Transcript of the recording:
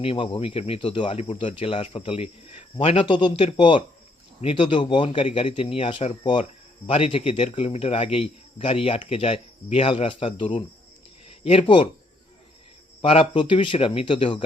পূর্ণিমা ভৌমিকের মৃতদেহ আলিপুরদুয়ার জেলা হাসপাতালে ময়নাতদন্তের পর মৃতদেহ বহনকারী গাড়িতে নিয়ে আসার পর বাড়ি থেকে 1.5 কিলোমিটার আগেই গাড়ি আটকে যায় বেহাল রাস্তার দরুন। এরপর পাড়া প্রতিবেশীরা মৃতদেহ।